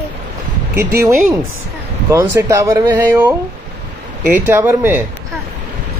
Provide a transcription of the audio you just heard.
किड्डी wings. कौन से tower में है वो? ए टावर में। हाँ।